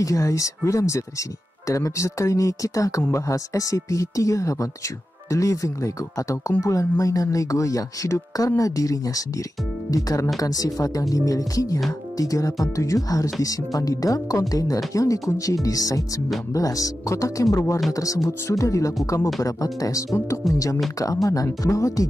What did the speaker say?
Hey guys, William Z di sini. Dalam episode kali ini kita akan membahas SCP-387, The Living Lego, atau kumpulan mainan Lego yang hidup karena dirinya sendiri. Dikarenakan sifat yang dimilikinya, 387 harus disimpan di dalam kontainer yang dikunci di Site 19. Kotak yang berwarna tersebut sudah dilakukan beberapa tes untuk menjamin keamanan bahwa